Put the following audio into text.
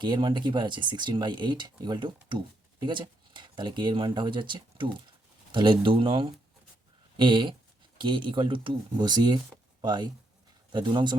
কে এর মানটা কী পাওয়া যাচ্ছে? 16 by 8 equal to 2, ঠিক আছে? তাহলে কে এর মানটা হয়ে যাচ্ছে 2। তাহলে 2 নং এ K equal to 2 বসিয়ে পাই। তা 2 নং।